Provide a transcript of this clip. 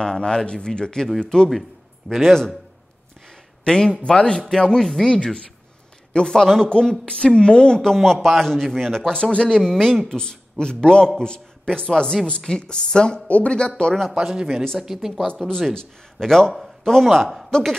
Na área de vídeo aqui do YouTube, beleza? Tem alguns vídeos eu falando como que se monta uma página de venda, quais são os elementos, os blocos persuasivos que são obrigatórios na página de venda. Isso aqui tem quase todos eles, legal? Então vamos lá. Então o que